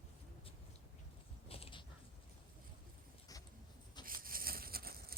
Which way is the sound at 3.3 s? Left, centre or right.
Centre.